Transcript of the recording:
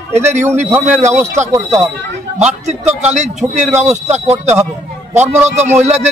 এদের ইউনিফর্মের ব্যবস্থা করতে হবে, মাতৃত্বকালীন ছুটির ব্যবস্থা করতে হবে, কর্মরত মহিলাদের।